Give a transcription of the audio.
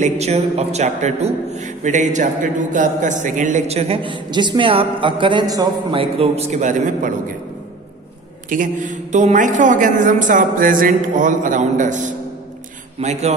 Lecture of chapter 2। बेटा ये chapter 2 का आपका सेकेंड लेक्चर है जिसमें आप occurrence of microbes के बारे में पढ़ोगे, ठीक है। तो micro organisms are present all around us. Micro